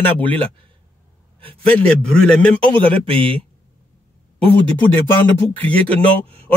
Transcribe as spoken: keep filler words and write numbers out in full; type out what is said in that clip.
Abouli là. Faites les bruits, les mêmes, on vous avait payé pour vous pour défendre, pour crier que non.